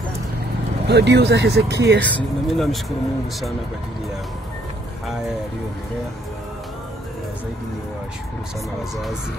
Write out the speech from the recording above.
Producer Hezekia. Na mimi namshukuru Mungu sana kwa ajili ya haya yaliyoendelea, na zaidi ni washukuru sana wazazi.